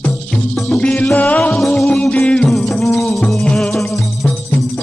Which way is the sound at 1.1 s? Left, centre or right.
Left.